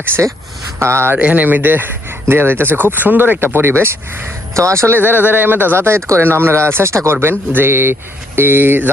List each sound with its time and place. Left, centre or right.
0.1 s speech: left
0.8 s speech: right
1.1 s speech: right
4.5 s speech: right
4.9 s speech: right
5.7 s speech: right
7.2 s speech: right